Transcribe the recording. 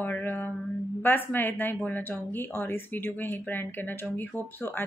और बस मैं इतना ही बोलना चाहूँगी और इस वीडियो को यहीं पर एंड करना चाहूँगी। Hope so.